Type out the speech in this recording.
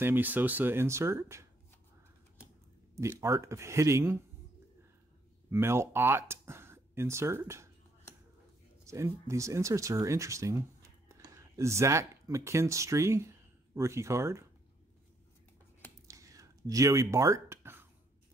Sammy Sosa insert. The Art of Hitting. Mel Ott insert. These inserts are interesting. Zach McKinstry, rookie card. Joey Bart.